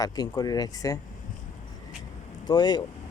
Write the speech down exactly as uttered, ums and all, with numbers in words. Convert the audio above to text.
Parking করে রাখছে। তো এই।